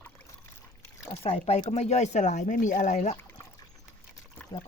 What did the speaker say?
ใส่ไปก็ไม่ย่อยสลายไม่มีอะไรละ แล้ว